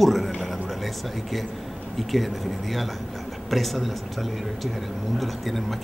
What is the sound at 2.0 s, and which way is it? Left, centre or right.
Speech, centre.